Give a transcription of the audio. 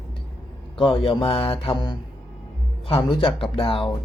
ก็อย่ามาทำความรู้จักกับดาว